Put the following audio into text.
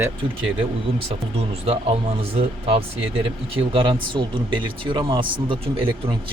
Türkiye'de uygun bir satış bulduğunuzda almanızı tavsiye ederim. 2 yıl garantisi olduğunu belirtiyor ama aslında tüm elektronik